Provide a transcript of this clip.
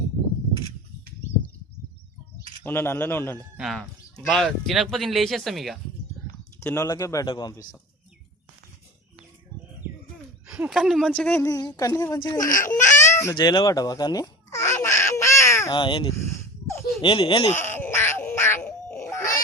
ఉండండి, అందులోనే ఉండండి. బాగా తినకపోతే దీన్ని లేచేస్తాం ఇక. తిన్నోళ్ళకే బయటకు పంపిస్తాం. కానీ మంచిగా అయింది, కానీ మంచిగా అయింది. నువ్వు జైల్లో పడ్డావా? కానీ ఏంది ఏంది ఏంది?